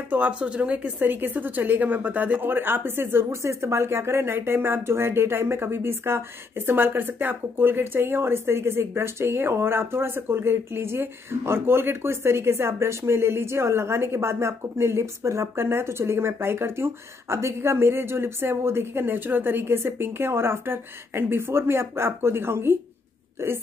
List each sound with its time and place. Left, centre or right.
0.1 s a woman's voice: centre; by 23.5 s right